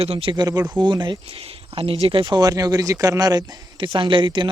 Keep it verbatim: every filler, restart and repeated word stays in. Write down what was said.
तुमची गडबड होऊ नये आणि जे काही फवारणी वगैरे जी करणार आहेत ते चांगल्या रीतीनं.